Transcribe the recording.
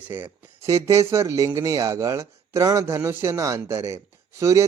છે. સિદ્ધેશ્વર લિંગની આગળ 3 ધનુષ્યના અંતરે સૂર્ય.